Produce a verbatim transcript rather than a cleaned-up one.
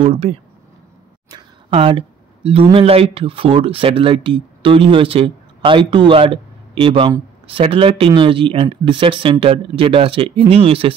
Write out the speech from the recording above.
করবে। আর লুমেলাইট ফোর স্যাটেলাইটটি তৈরি হয়েছে I two আর এবং Satellite Technology and Research Centre, যেটা আছে এনইউএসএস।